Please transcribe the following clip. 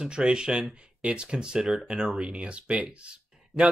Concentration, it's considered an Arrhenius base. Now,